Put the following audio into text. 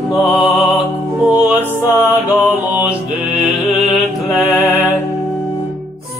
Országa most dőlt le.